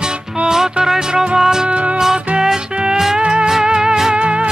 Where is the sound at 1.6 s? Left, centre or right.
Right.